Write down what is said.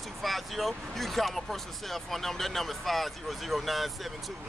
250. You can call my personal cell phone number. That number is 500-972.